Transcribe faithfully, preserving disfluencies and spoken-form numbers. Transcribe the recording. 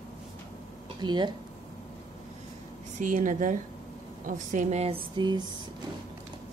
Clear? See another of same as this.